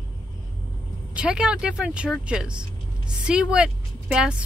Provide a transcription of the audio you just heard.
Check out different churches. See what best